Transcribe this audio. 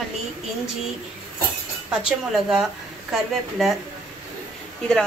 மல்லி, இஞ்சி, பச்சை மிளகா, கருவேப்பிலை இதில்.